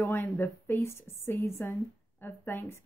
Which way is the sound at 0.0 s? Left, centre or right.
Left.